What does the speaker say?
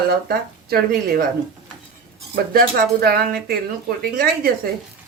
હલાવતા ચડવી લેવાનું. બધા સાબુદાણાને તેલનું કોટિંગ આવી જશે.